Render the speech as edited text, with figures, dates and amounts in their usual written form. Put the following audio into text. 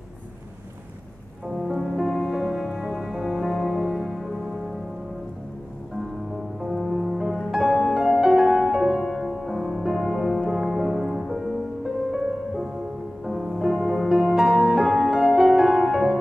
(no speech)